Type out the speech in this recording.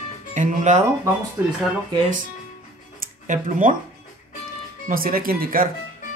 En un lado vamos a utilizar lo que es el plumón. Nos tiene que indicar.